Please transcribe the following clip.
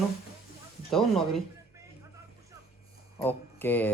જવું ને નોકરી? ઓકે.